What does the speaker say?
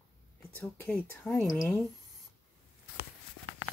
It's okay, Tiny.